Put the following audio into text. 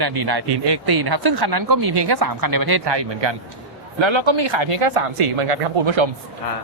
The 1980 นะครับ ซึ่งคันนั้นก็มีเพียงแค่ 3 คันในประเทศไทยเหมือนกัน แล้วเราก็มีขายเพียงแค่ 3 สีเหมือนกันครับคุณผู้ชม อ่า